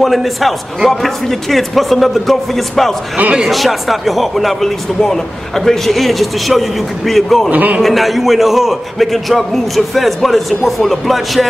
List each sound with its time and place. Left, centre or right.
0.0 s speech: centre
7.5 s a man's voice: right
7.8 s speech: centre